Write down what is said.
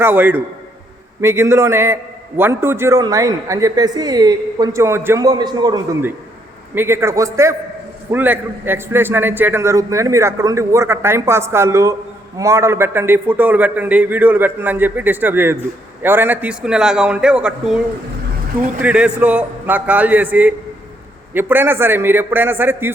Wide. మీకు ఇందులోనే 1209 అని చెప్పేసి కొంచెం జంబో మిషన్ కూడా ఉంటుంది. మీకు ఇక్కడికి వస్తే ఫుల్ ఎక్స్ప్లెనేషన్ అనేది చేయడం జరుగుతుంది. కానీ మీరు అక్కడ ఉండి ఊరక టైం పాస్ కాళ్ళు, మోడల్ పెట్టండి, ఫోటోలు పెట్టండి, వీడియోలు పెట్టండి అని చెప్పి డిస్టర్బ్ చేయొద్దు. ఎవరైనా తీసుకునేలాగా ఉంటే ఒక 2-3 డేస్లో నాకు కాల్ చేసి ఎప్పుడైనా సరే, మీరు ఎప్పుడైనా సరే.